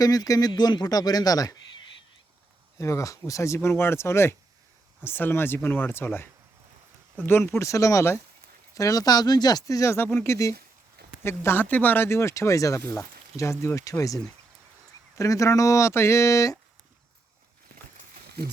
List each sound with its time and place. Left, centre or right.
0.0 s speech: left
2.7 s speech: left
7.3 s speech: left
7.6 s speech: left
11.2 s speech: left
11.6 s speech: left